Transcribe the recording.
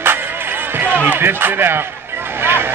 He dished it out.